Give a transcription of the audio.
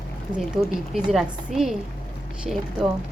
যেহেতু ডিপ ফ্রিজে রাখছি সেহেতু।